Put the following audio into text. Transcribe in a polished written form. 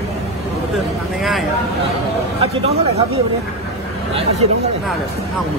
โปรโมเตอร์ทำง่ายๆครับ อาชีพน้องเท่าไหร่ครับพี่วันนี้ อาชีพน้องเท่าไหร่ น่าจะ50,000